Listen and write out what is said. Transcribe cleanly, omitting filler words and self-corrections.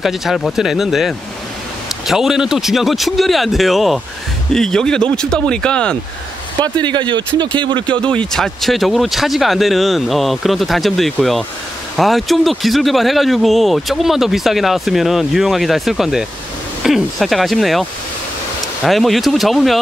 까지 잘 버텨냈는데 겨울에는 또 중요한 건 충전이 안 돼요. 여기가 너무 춥다 보니까 배터리가 이제 충전 케이블을 껴도 이 자체적으로 차지가 안 되는 그런 또 단점도 있고요. 아, 좀 더 기술 개발해가지고 조금만 더 비싸게 나왔으면은 유용하게 잘 쓸 건데 살짝 아쉽네요. 아, 뭐 유튜브 접으면.